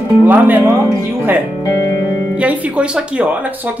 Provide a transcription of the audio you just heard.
Lá menor e o Ré. E aí ficou isso aqui, ó. Olha só que